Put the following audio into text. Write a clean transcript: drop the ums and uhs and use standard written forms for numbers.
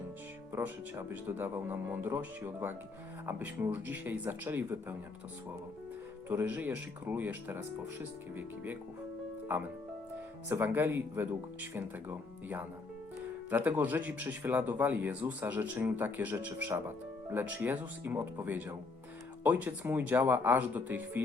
Proszę Cię, abyś dodawał nam mądrości i odwagi, abyśmy już dzisiaj zaczęli wypełniać to słowo, który żyjesz i królujesz teraz po wszystkie wieki wieków. Amen. Z Ewangelii według świętego Jana. Dlatego Żydzi prześladowali Jezusa, że czynił takie rzeczy w szabat. Lecz Jezus im odpowiedział: Ojciec mój działa aż do tej chwili,